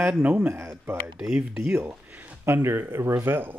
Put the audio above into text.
Nomad by Dave Deal under Revell.